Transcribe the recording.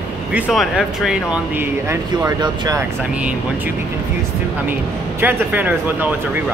If you saw an F train on the NQR dub tracks, I mean, wouldn't you be confused too? I mean, transit fanners would know it's a reroute.